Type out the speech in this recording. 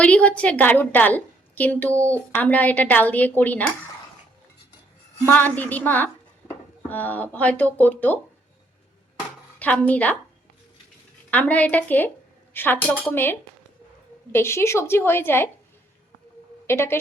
তৈরি হচ্ছে গাড়ুর ডাল, কিন্তু আমরা এটা ডাল দিয়ে করি না। মা, দিদিমা হয়তো করতো, ঠাম্মিরা। আমরা এটাকে 7 রকমের বেশি সবজি হয়ে যায়, এটাকে।